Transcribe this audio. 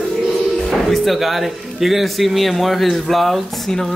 We still got it. You're gonna see me in more of his vlogs, you know what